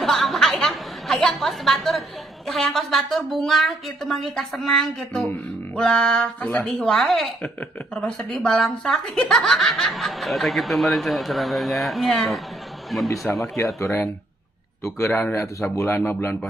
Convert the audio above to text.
Doa mah hayang kos batur, hayang kos batur bungah gitu, manggih kasenang gitu. Ulah kasedih wae. Serba sedih balangsak. Eta kitu meureun caranya. Nya. Mun bisa mah kieu aturan. Tukeran we atuh sabulan mah bulan.